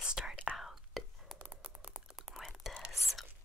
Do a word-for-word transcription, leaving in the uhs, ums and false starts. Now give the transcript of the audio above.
Start out with this.